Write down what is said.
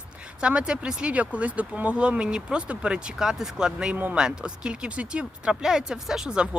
Саме це прислів'я колись допомогло мені просто перечекати складний момент, оскільки в житті трапляється все, що завгодно.